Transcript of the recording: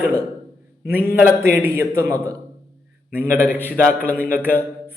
നിങ്ങളെ തേടി എത്തുന്നത്. നിങ്ങളുടെ രക്ഷിതാക്കൾ നിങ്ങൾക്ക്.